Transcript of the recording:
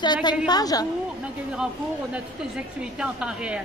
T'as une page? Magali Rancourt, on a toutes les actualités en temps réel.